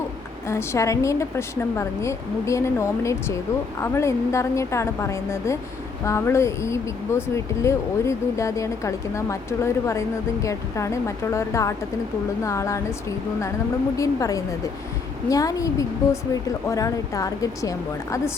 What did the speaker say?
ശരണ്യന്റെ പ്രശ്നം പറഞ്ഞ് മുടിയനെ നോമിനേറ്റ് ചെയ്തു. അവൾ എന്തറിഞ്ഞിട്ടാണ് പറയുന്നത്? അവൾ ഈ ബിഗ് ബോസ് വീട്ടിൽ ഒരു ഇതുമില്ലാതെയാണ് കളിക്കുന്നത്. മറ്റുള്ളവർ പറയുന്നതും കേട്ടിട്ടാണ് മറ്റുള്ളവരുടെ ആട്ടത്തിന് തുള്ളുന്ന ആളാണ് ശ്രീതു എന്നാണ് നമ്മുടെ മുടിയൻ പറയുന്നത്. ഞാൻ ഈ ബിഗ് ബോസ് വീട്ടിൽ ഒരാളെ ടാർഗറ്റ് ചെയ്യാൻ പോവാണ്. അത്.